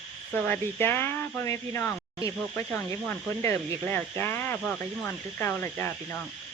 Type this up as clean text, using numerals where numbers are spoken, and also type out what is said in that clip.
สวัสดีจ้าพ่อแม่พี่น้องนี่พบกับช่องยายมวนคนเดิมอีกแล้วจ้าพ่อกับยายมวนคือเก่าละจ้าพี่น้อง